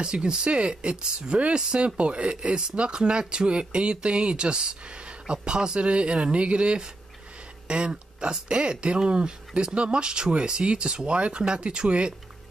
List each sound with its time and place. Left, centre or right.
0.0 s speech: right